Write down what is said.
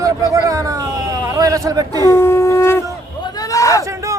కూడా ఆయన 60 లక్షలు పెట్టి ఇచ్చిండు. చేసిండు.